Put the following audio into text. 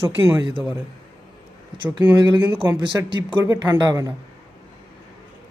চোকিং হয়ে যেতে পারে। চোকিং হয়ে গেলে কিন্তু কম্প্রেসার টিপ করবে, ঠান্ডা হবে না।